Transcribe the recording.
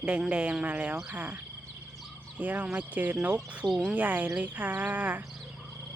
แดงๆมาแล้วค่ะ นี่เรามาเจอนกฝูงใหญ่เลยค่ะ